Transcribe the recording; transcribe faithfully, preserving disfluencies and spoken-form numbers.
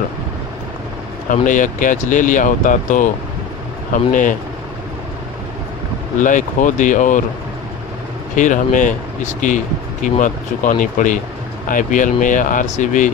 हमने यह कैच ले लिया होता तो हमने लय खो दी और फिर हमें इसकी कीमत चुकानी पड़ी। I P L में यह R C B.